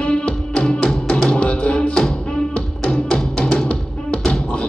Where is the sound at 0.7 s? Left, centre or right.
Centre.